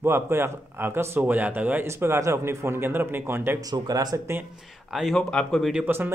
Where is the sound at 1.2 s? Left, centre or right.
Right.